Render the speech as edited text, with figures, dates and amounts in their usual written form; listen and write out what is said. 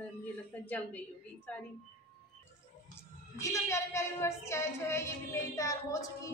मुझे लगता है जल गई होगी सारी। जी तो प्यारे प्यारे व्यूअर्स, चाय जो है ये भी मेरी तैयार हो चुकी।